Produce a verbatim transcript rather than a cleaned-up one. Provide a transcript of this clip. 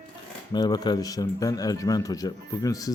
Merhaba kardeşlerim, ben Ercüment Hoca. Bugün siz